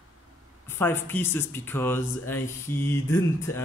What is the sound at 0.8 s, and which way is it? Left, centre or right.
Speech, centre.